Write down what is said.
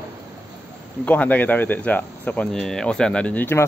ご飯だけ食べて、じゃあそこにお世話になりに行きます。